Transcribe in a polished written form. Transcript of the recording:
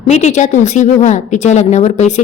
मी तिच्या तुलसी विवाहात तिच्या लग्नावर पैसे.